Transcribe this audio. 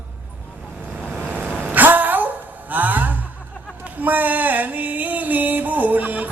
หาว หา แม่นี้มีบุญ